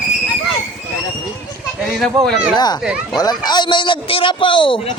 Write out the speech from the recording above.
Kanina pa, walang Yan na. Walang, ay, may nagtira pa oh.